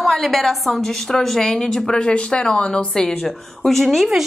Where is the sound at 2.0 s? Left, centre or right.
Centre.